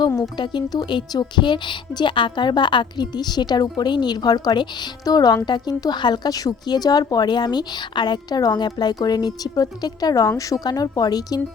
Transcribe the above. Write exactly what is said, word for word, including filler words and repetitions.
মুখটা কিন্তু এই চোখের যে আকার বা আকৃতি সেটার উপরেই নির্ভর করে। তো রঙটা কিন্তু হালকা শুকিয়ে যাওয়ার পরে আমি আর একটা রঙ অ্যাপ্লাই করে নিচ্ছি। প্রত্যেকটা রঙ শুকানোর পরেই কিন্তু।